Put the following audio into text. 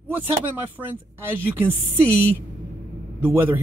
What's happening, my friends? As you can see, the weather here.